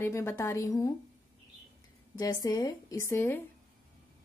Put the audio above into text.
में बता रही हूँ। जैसे इसे।